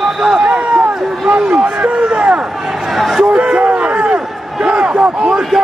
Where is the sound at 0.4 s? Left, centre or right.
Right.